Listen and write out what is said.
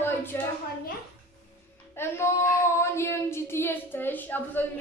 Słuchajcie. Nie? No, nie wiem, gdzie ty jesteś, a poza tym.